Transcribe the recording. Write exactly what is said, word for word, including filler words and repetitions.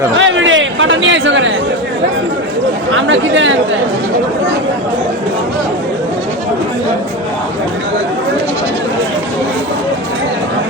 এই বিড়ি, পাটা নিয়ে আইছো কেন? আমরা কি দেন?